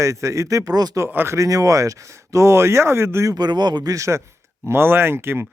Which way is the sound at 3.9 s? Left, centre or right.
Right.